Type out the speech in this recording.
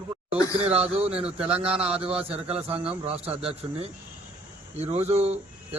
లోకిని రాజు, నేను తెలంగాణ ఆదివాసీ ఎరకల సంఘం రాష్ట్ర అధ్యక్షుడిని. ఈరోజు